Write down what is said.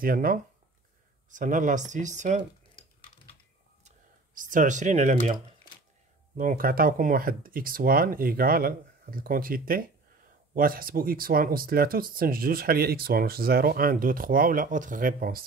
ديالنا. وصلنا l'astuce 26/100. Donc عطاوكم واحد x 1 égale هاد ال quantité، وتحسبوا x 1 أس 3 وتستنتجوا شحال هي x 1، واش 0 1 2 3 ولا autre réponse.